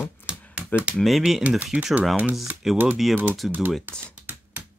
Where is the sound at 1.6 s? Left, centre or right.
Centre.